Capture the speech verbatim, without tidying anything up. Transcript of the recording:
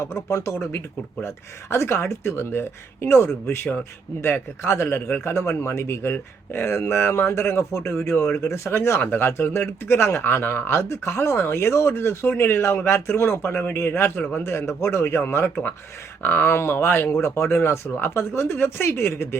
அப்புறம் பணத்தை கூட வீட்டுக்கு கொடுக்கக்கூடாது. அதுக்கு அடுத்து வந்து இன்னொரு விஷயம், இந்த காதலர்கள், கணவன் மனைவிகள் அந்தரங்க ஃபோட்டோ வீடியோ எடுக்கிறது சகஜம், அந்த காலத்துலேருந்து எடுத்துக்கிறாங்க. ஆனால் அது காலம் ஏதோ ஒரு சூழ்நிலையில் அவங்க வேறு திருமணம் பண்ண வேண்டிய நேரத்தில் வந்து அந்த ஃபோட்டோ வச்சு அவன் மிரட்டுவான், ஆமாம் வா என் கூட படுன்னுலாம் சொல்லுவான். அப்போ அதுக்கு வந்து வெப்சைட்டு இருக்குது.